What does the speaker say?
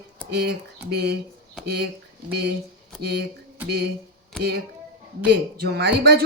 1 2 1 2 1 2 1 2. જો મારી બાજુ.